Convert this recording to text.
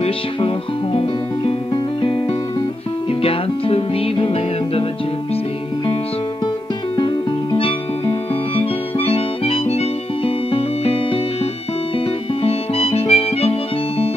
Wish for home, you've got to leave the land of the gypsies.